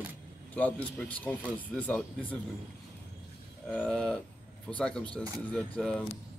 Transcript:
To have this press conference this evening for circumstances that